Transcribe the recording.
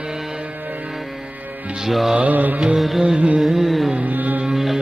जाग रहे।